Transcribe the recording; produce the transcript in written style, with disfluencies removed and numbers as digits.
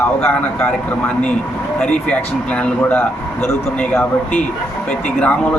అవగాహన కార్యక్రమాన్ని ఖరీఫ్ యాక్షన్ ప్లాన్లు కూడా జరుగుతున్నాయి కాబట్టి ప్రతి గ్రామంలో.